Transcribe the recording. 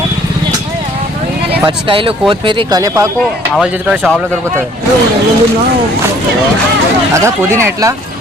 పచ్చికాయలు, కొత్తిమీర, కరివేపాకు ఆవల జీలకర్ర షాప్లో దొరుకుతుంది. అదా పుదీనా ఎట్లా?